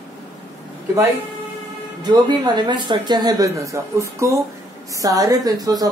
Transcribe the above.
कि भाई जो भी मैनेजमेंट स्ट्रक्चर है बिजनेस का, उसको सारे प्रिंसिपल्स।